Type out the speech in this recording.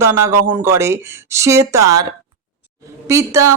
দানা গ্রহণ করে, সে তার পিতা।